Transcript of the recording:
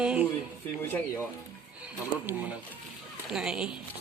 ดูดิฝีมือช่างเอียวอะทำรถผมมันนะ ไหน